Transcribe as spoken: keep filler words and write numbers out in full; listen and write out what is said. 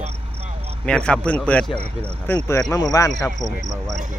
แม่นครับเพิ่งเปิด ครับพี่น้องครับ เพิ่งเปิดมาเมื่อวานครับผม เปิดมาวันพี่